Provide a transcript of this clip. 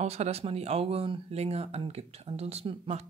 Außer dass man die Augenlänge angibt. Ansonsten macht